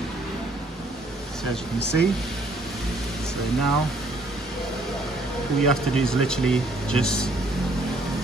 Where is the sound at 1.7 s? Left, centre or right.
Left.